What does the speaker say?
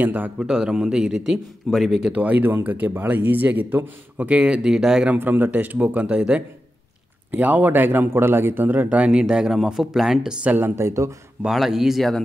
ಅಂತ ಹಾಕ್ಬಿಟ್ಟು ಅದರ ಮುಂದೆ ಈ ರೀತಿ ಬರಿಬೇಕಿತ್ತು. 5 ಅಂಕಕ್ಕೆ ಭಾಳ ಈಸಿಯಾಗಿತ್ತು. Okay, the diagram from the text book ಅಂತ ಇದೆ. ಯಾವ ಡಯಾಗ್ರಾಮ್ ಕೊಡಲಾಗಿತ್ತು ಅಂದರೆ draw any diagram of plant cell ಅಂತ ಇತ್ತು. ಭಾಳ ಈಸಿ ಆದಂಥ.